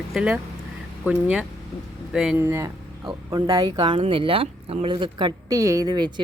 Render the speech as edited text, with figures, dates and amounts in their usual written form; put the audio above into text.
വീട്ടിൽ കുഞ്ഞ് പിന്നെ ഉണ്ടായി കാണുന്നില്ല. നമ്മളിത് കട്ട് ചെയ്ത് വെച്ച്.